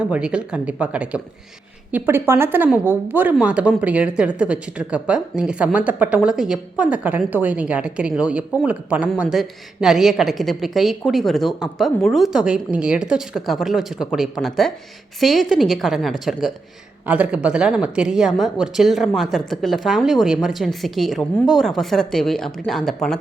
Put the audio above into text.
வழிகள் கண்டிப்பாக கிடைக்கும். இப்படி பணத்தை நம்ம ஒவ்வொரு மாதமும் இப்படி எடுத்து எடுத்து வச்சுட்ருக்கப்ப, நீங்கள் சம்மந்தப்பட்டவங்களுக்கு எப்போ அந்த கடன் தொகையை நீங்கள் அடைக்கிறீங்களோ, எப்போ உங்களுக்கு பணம் வந்து நிறைய கிடைக்கிது, இப்படி கை கூடி வருதோ, அப்போ முழு தொகை நீங்கள் எடுத்து வச்சுருக்க கவரில் வச்சுருக்கக்கூடிய பணத்தை சேர்த்து நீங்கள் கடன் அடைச்சிருங்க. அதற்கு பதிலாக நம்ம தெரியாமல் ஒரு சில்லறை மாற்றுறதுக்கு இல்லை ஃபேமிலி ஒரு எமர்ஜென்சிக்கு ரொம்ப ஒரு அவசர தேவை அப்படின்னு அந்த பணத்தை.